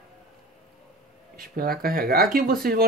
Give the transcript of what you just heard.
Esperar carregar. Aqui vocês vão